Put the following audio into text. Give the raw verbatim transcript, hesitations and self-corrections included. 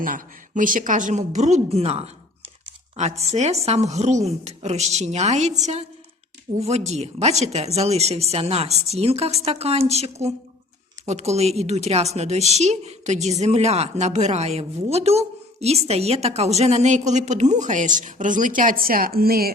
Ми ще кажемо брудна. А це сам ґрунт розчиняється у воді. Бачите, залишився на стінках стаканчику. От коли йдуть рясно дощі, тоді земля набирає воду і стає така, вже на неї, коли подмухаєш, розлетяться не